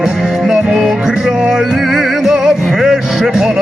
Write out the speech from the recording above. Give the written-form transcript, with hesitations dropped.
Нам Україна вище понад.